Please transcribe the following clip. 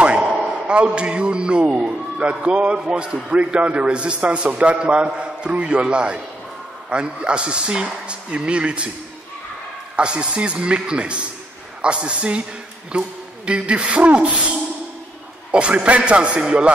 How do you know that God wants to break down the resistance of that man through your life? And as he sees humility, as he sees meekness, as he sees the fruits of repentance in your life.